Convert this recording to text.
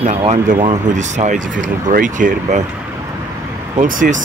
Now I'm the one who decides if it'll break it, but we'll see.